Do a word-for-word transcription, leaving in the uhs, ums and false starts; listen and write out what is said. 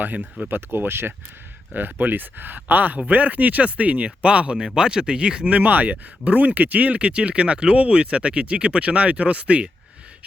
Пагін випадково ще е, поліз. А в верхній частині пагони, бачите, їх немає. Бруньки тільки-тільки накльовуються, такі тільки починають рости.